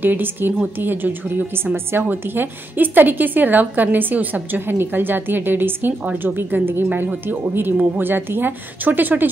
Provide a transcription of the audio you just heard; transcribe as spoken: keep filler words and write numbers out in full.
Dead skin होती है, जो झुर्रियों की समस्या होती है, इस तरीके से रब करने से वो सब जो है निकल जाती है डेड स्किन, और जो भी गंदगी मैल होती है वो भी रिमूव हो जाती है। छोटे छोटे।